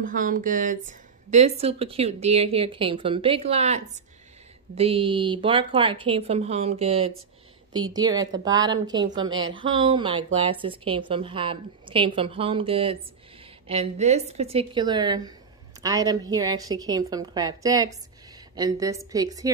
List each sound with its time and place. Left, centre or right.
0.0 s a woman's voice: right